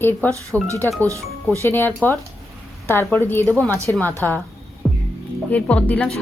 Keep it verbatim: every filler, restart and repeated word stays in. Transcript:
এরপর সবজিটা কষ কষে নেওয়ার পর তারপরে দিয়ে দেবো মাছের মাথা। এরপর দিলাম।